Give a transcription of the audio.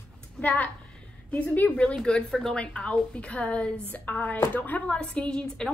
that these would be really good for going out because I don't have a lot of skinny jeans. I don't